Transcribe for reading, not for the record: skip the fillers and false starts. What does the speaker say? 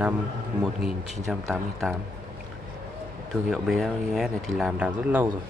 Năm 1988. Thương hiệu BWS này thì làm đã rất lâu rồi.